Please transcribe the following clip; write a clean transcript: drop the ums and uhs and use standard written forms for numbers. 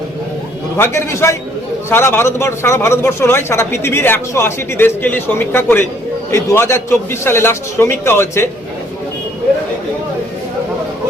দুর্ভাগ্যের বিষয়, সারা ভারতবর্ষ নয়, সারা পৃথিবীর 180টি দেশকে নিয়ে সমীক্ষা করে এই 2024 সালে লাস্ট সমীক্ষা হয়েছে।